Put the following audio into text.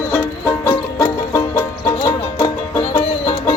আমি।